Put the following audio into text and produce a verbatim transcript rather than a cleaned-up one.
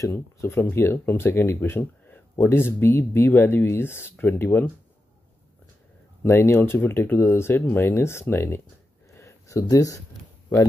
So from here, from second equation, what is B? B value is twenty-one. nine A also if you take to the other side, minus nine A. So this value.